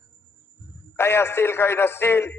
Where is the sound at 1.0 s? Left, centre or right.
Left.